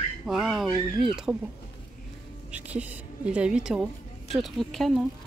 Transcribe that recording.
Waouh, lui il est trop beau. Je kiffe. Il est à 8 €. Je le trouve canon.